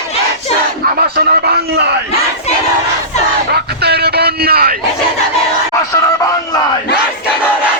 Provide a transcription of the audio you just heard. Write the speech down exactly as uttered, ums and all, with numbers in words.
আমার সোনার বাংলায় রক্তের বন্যায়, আমার সোনার বাংলায়।